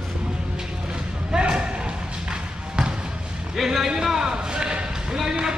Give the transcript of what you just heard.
Eh, hilahin nyo na! Hilahin nyo na.